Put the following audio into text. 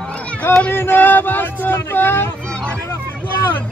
Coming up, Aston Park.